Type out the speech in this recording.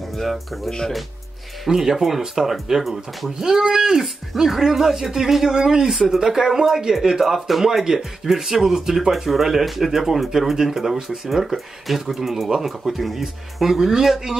У меня кардинально. Не, я помню, Старок бегал и такой: инвиз! Ни хрена себе, ты видел инвиз? Это такая магия, это автомагия. Теперь все будут телепатию ролять. Это я помню первый день, когда вышла семерка, я такой думаю, ну ладно, какой-то инвиз. Он такой, нет, и не